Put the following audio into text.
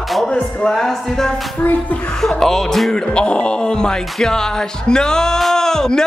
All this glass, dude, that freaked me out. Oh, dude, oh my gosh. No, no!